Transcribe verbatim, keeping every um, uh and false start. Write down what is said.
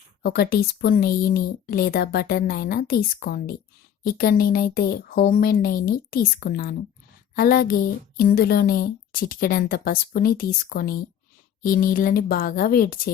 ఒక tea spoon నెయ్యిని లేదా బటర్నైనా తీసుకోండి. ఇక్కడ నేనైతే హోమ్ మేడ్ నెయ్యిని తీసుకున్నాను. అలాగే ఇందులోనే చిటికెడంత పసుపుని తీసుకొని ఈ నీళ్ళని బాగా వేడి చేయండి.